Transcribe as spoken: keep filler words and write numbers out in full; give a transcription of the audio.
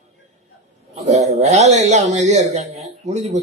வேற வேலை எல்லாம் அமைதியா இருக்காங்க, முடிஞ்சு போச்சு.